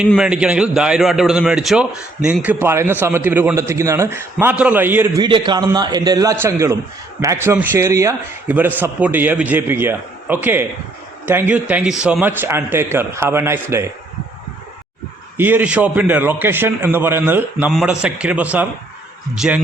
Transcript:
മേടിക്കണമെങ്കിൽ ധൈര്യമായിട്ട് ഇവിടുന്ന് മേടിച്ചോ. നിങ്ങൾക്ക് പറയുന്ന സമയത്ത് ഇവർ കൊണ്ടെത്തിക്കുന്നതാണ്. മാത്രമല്ല, ഈ ഒരു വീഡിയോ കാണുന്ന എന്റെ എല്ലാ ചങ്കുകളും മാക്സിമം ഷെയർ ചെയ്യുക, ഇവരെ സപ്പോർട്ട് ചെയ്യുക, വിജയിപ്പിക്കുക. Okay, thank you, thank you so much and take care. Have a nice day. ഈ ഒരു ഷോപ്പിന്റെ ലൊക്കേഷൻ എന്ന് പറയുന്നത് നമ്മുടെ സെക്യൂർ ബസാർ.